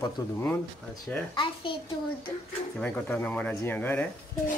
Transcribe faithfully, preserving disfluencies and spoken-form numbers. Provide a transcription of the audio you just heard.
Pra todo mundo, axé. Assim tudo. Você vai encontrar a namoradinha agora, é?